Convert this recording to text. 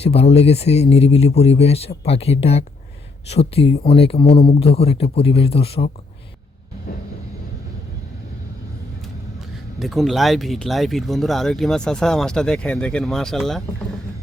ভালো লেগেছে, নিরিবিলি পরিবেশ, পাখির ডাক, সত্যি অনেক মনোমুগ্ধকর একটা পরিবেশ দর্শক। দেখুন live hit, live hit বন্ধুরা। আরও একটি মাছ আছে, মাছটা দেখেন, দেখেন মাশাআল্লাহ।